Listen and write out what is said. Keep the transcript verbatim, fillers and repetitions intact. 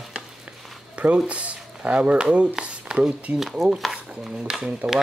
Protes, Power Oats, Protein Oats, kung anong gusto nyo tawagin.